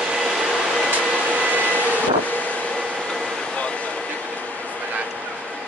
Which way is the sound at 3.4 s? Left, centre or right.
Left.